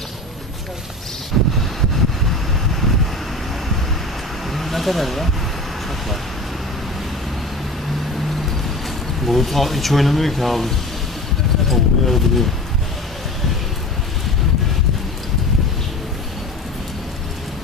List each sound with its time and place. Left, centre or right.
1.3 s wind: centre
4.5 s vehicle: centre
8.4 s vehicle: centre
9.2 s speech: centre
11.7 s speech: centre